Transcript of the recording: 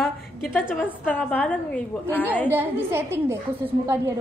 Kita cuma setengah badan Ibu. Kayaknya udah di setting deh khusus muka dia.